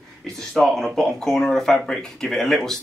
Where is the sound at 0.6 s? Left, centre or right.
Centre.